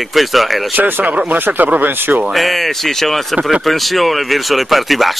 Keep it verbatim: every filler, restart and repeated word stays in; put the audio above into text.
Questa è la C'è una, una certa propensione. Eh sì, c'è una propensione verso le parti basse.